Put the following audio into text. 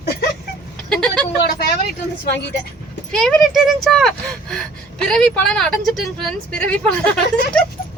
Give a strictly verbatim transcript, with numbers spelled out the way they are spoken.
உங்களுக்கு உங்களோட ஃபேவரட் இருந்துச்சு, வாங்கிட்டேன். ஃபேவரட் இருந்துச்சா? பிறவி பலன் அடைஞ்சிட்டேன் ஃப்ரெண்ட்ஸ், பிறவி பலன் அடைஞ்சிட்டேன்.